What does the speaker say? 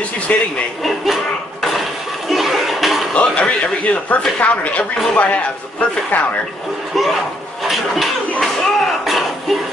Just keeps hitting me. Look, here's a perfect counter to every move I have. It's a perfect counter.